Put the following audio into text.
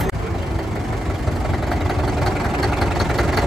(no speech)